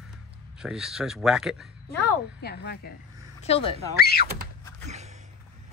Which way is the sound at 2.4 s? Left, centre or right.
Left.